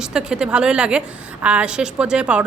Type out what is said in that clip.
তো খেতে ভালোই লাগে। আর শেষ পর্যায়ে পাউডার।